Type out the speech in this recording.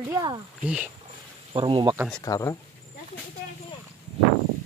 Dia. Ih, orang mau makan sekarang.